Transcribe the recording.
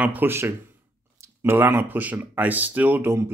Pushing, Milana pushing. I still don't.